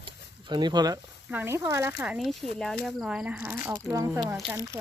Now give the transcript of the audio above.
ฝั่งนี้พอแล้ว ฝั่งนี้พอแล้วค่ะ นี่ฉีดแล้วเรียบร้อยนะคะ ออกรวงเสมอกันส